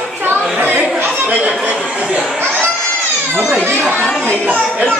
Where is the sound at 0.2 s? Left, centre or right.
Right.